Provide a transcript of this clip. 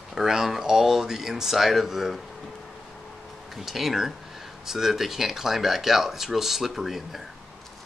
around all the inside of the container so that they can't climb back out. It's real slippery in there.